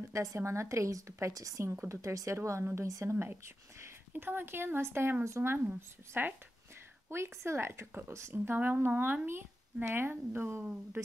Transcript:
Da semana 3 do PET 5 do terceiro ano do ensino médio. Então, aqui nós temos um anúncio, certo? Wicks Electricals. Então, é o nome, né, do